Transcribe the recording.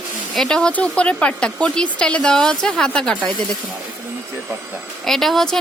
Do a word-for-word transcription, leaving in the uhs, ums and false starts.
এটা হচ্ছে উপরের পাটটা কোটি স্টাইলে দেওয়া আছে, হাতা কাটা। এই যে দেখুন, আর এটা নিচের পাটটা। এটা হচ্ছে।